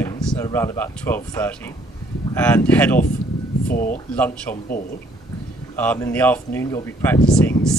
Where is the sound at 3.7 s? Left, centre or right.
Left.